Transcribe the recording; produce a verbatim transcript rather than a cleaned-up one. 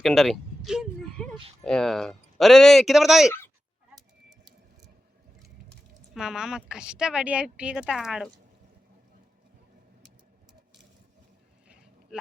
కిండరి. అరే రే, కింద పడతాయి. మా మామ కష్టపడి అవి పీకుతాడు.